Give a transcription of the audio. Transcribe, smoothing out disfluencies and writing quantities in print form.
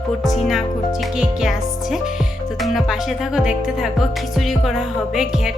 করছি না করছি, কে কে আসছে। তো তোমরা পাশে থাকো, দেখতে থাকো। খিচুড়ি করা হবে, ঘেট।